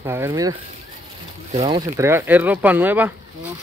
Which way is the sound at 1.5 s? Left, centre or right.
Right.